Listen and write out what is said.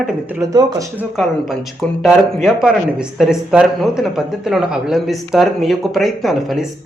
మిత్రులతో కష్టసుఖాలను పంచుకుంటారు. వ్యాపారాన్ని విస్తరిస్తారు. నూతన పద్ధతులను అవలంబిస్తారు. మీ యొక్క ప్రయత్నాలు ఫలిస్తాయి.